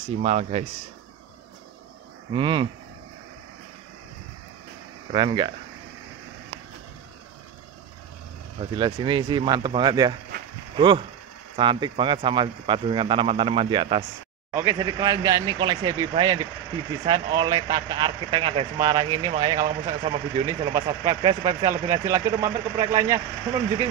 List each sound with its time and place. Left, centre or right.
0.1 s speech: right
2.3 s speech: centre
5.1 s speech: centre
8.5 s speech: centre